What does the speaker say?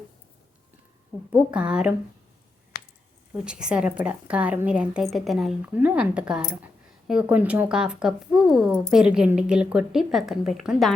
ఉప్పు, కారం రుచికి సరిపడా కారం, మీరు ఎంతైతే తినాలనుకున్నా అంత కారం. ఇక కొంచెం ఒక హాఫ్ కప్పు పెరుగండి, గిలకొట్టి పక్కన పెట్టుకొని.